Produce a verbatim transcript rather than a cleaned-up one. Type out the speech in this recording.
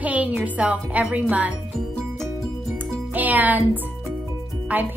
Paying yourself every month, and I pay.